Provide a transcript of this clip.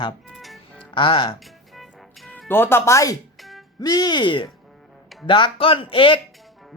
ครับ ตัวต่อไป นี่ Dragon X.